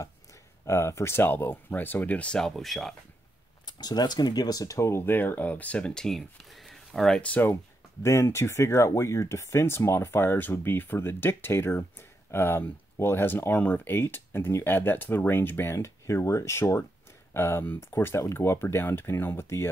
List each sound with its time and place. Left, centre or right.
0.7 s speech: left; by 2.9 s centre
3.9 s speech: left
4.8 s speech: left
5.1 s speech: left
6.0 s speech: centre
7.2 s speech: left
8.0 s speech: left